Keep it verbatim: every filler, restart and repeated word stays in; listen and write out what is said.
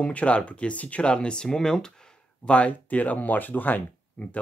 Como tirar, porque se tirar nesse momento, vai ter a morte do Jaime. Então,